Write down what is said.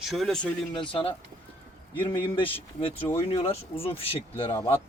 Şöyle söyleyeyim ben sana. 20-25 metre oynuyorlar. Uzun fişekliler abi.